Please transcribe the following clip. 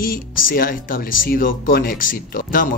Y se ha establecido con éxito. Damos